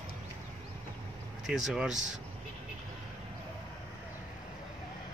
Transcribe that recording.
هتأذي غرز.